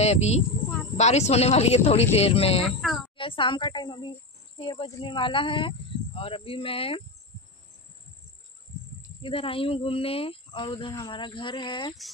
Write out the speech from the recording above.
अभी बारिश होने वाली है थोड़ी देर में। शाम का टाइम अभी 6 बजने वाला है और अभी मैं इधर आई हूँ घूमने और उधर हमारा घर है।